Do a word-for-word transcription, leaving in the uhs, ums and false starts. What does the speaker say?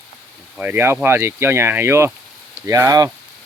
ข่อยเดี๋ยวพ่อสิเกี่ยวหญ้าให้อยู่ เดี๋ยว